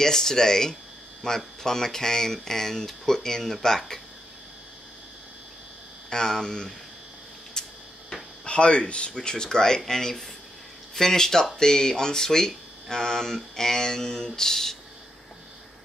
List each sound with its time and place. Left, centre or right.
0.0 s speech: centre
6.0 s speech: centre
7.6 s a sound: centre
8.5 s speech: left; by 14.8 s centre